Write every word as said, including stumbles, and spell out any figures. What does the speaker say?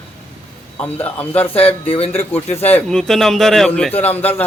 आमदार आमदार साहेब देवेंद्र कोठे साहेब. नूतन आमदार आहे आपले. नूतन आमदार.